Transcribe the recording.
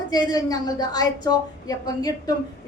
ചെയ്ത് കഴിഞ്ഞ് ഞങ്ങളുടെ അയച്ചോ, എപ്പം കിട്ടും?